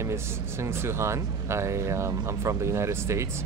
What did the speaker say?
Name is Seungsu Han. I'm from the United States.